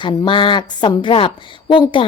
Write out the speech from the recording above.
คัญมากสำหรับวงการ